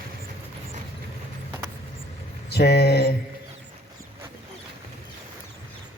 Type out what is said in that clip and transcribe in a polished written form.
Che.